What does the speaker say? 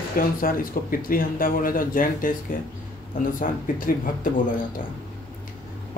के अनुसार इसको पितृहंता बोला जाता है, जैन टेक्स्ट के अनुसार पितृभक्त बोला जाता है।